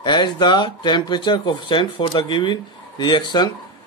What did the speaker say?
As the temperature coefficient for the given reaction.